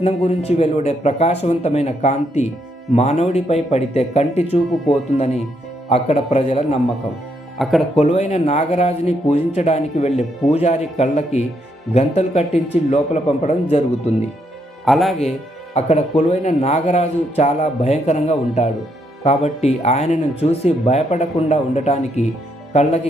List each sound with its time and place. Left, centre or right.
0.0 s speech: left
7.6 s speech: centre
7.9 s speech: left
14.8 s speech: centre
15.7 s speech: left